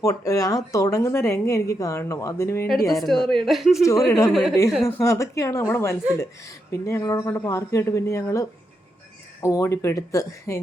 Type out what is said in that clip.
ആ തുടങ്ങുന്ന രംഗം എനിക്ക് കാണണം, അതിന് വേണ്ടിയായിരുന്നു സ്റ്റോറി ഇടാൻ വേണ്ടി. അതൊക്കെയാണ് നമ്മുടെ മനസ്സിൽ. പിന്നെ ഞങ്ങളവിടെ കൊണ്ട് പാർക്ക് ചെയ്തിട്ട് പിന്നെ ഞങ്ങൾ ഓടിപ്പെടുത്ത്.